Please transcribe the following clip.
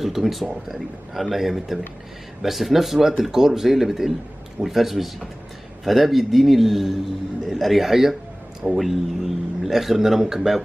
300 سعره تقريبا عن أيام التمرين، بس في نفس الوقت ال carbs هي اللي بتقل وال fats بتزيد، فده بيديني الاريحيه أو من الآخر ان أنا ممكن بقى.